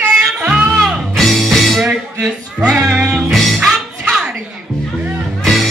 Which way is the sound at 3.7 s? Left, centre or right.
Centre.